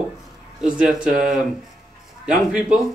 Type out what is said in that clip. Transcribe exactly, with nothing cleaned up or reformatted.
Is that um, young people.